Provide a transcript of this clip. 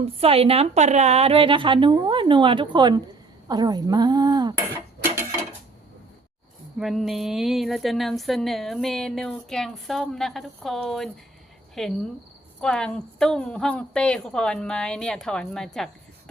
ใส่น้ำปลาร้าด้วยนะคะนัวนัวทุกคนอร่อยมาก วันนี้เราจะนำเสนอเมนูแกงส้มนะคะทุกคน เห็นกวางตุ้งฮ่องเต้ครูพรไหมเนี่ยถอนมาจาก